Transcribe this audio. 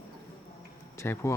ใช้พวก